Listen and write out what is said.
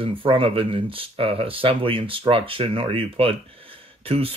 In front of an assembly instruction, or you put two